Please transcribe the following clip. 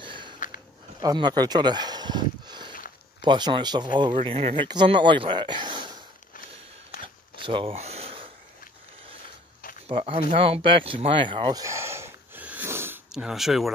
I'm not going to try to plaster my stuff all over the internet because I'm not like that. So, but I'm now back to my house, and I'll show you what